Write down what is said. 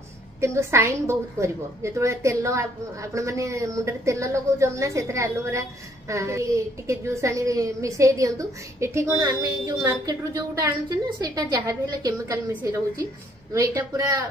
କିନ୍ତୁ ସାଇନ୍ ବହୁତ କରିବ। ଯେତେବେଳେ ତେଲ ଆପଣମାନେ ମୁଣ୍ଡରେ ତେଲ ଲଗାଉଛନ୍ତି ନା, ସେଥିରେ ଆଲୋଭେରା ଟିକେ ଜୁସ୍ ଆଣି ମିଶେଇ ଦିଅନ୍ତୁ। ଏଠି କ'ଣ ଆମେ ଯୋଉ ମାର୍କେଟରୁ ଯୋଉଟା ଆଣୁଛେ ନା, ସେଇଟା ଯାହା ବି ହେଲେ କେମିକାଲ ମିଶେଇ ରହୁଛି। ଏଇଟା ପୁରା।